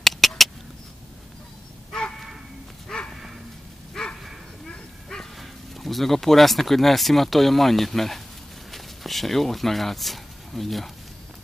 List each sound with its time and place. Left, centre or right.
0.0 s rodents: centre
1.9 s a sound: centre
2.9 s bow-wow: centre
5.4 s speech: centre